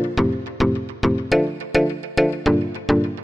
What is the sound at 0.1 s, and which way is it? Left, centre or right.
Music, centre.